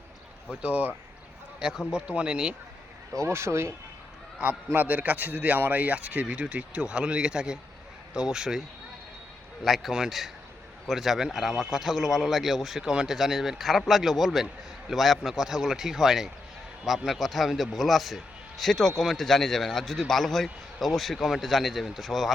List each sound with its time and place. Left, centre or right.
0.5 s speech: centre
3.2 s speech: right
4.4 s a man's voice: right
9.6 s a man's voice: centre